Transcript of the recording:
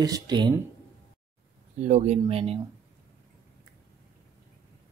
In login menu.